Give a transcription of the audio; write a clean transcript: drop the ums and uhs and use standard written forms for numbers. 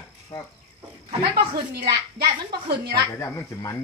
ครับ คันมันบ่ขึ้นนี่ละ ย่านมันบ่ขึ้นนี่ละ ข้อยก็ย่านมันสิมัน